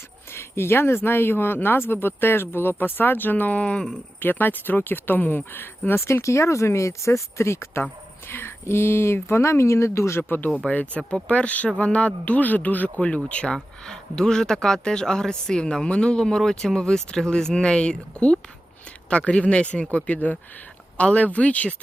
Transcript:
І я не знаю його назви, бо теж було посаджено 15 років тому. Наскільки я розумію, це стрікта. І вона мені не дуже подобається. По-перше, вона дуже-дуже колюча, дуже така теж агресивна. В минулому році ми вистригли з неї куб, так рівнесенько під, але вичистити.